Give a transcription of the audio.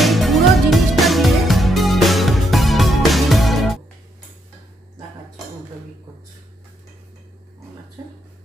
পুরো জিনিসটা দিয়ে দেখাচ্ছি, কোনটা বিক করছি। কেমন আছে?